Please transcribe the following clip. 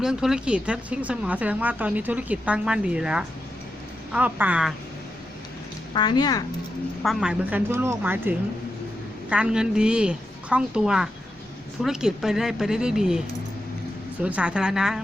เรื่องธุรกิจถ้าทิ้งสมอแสดงว่าตอนนี้ธุรกิจตั้งมั่นดีแล้ว อ้อป่า เนี่ย ความหมายเหมือนกันทั่วโลกหมายถึง การเงินดีคล่องตัว ธุรกิจไปได้ด้วยดี สวนสาธารณะ